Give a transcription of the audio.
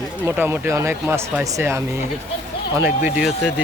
মোটামুটি অনেক মাছ পাইছে, আমি অনেক ভিডিওতে।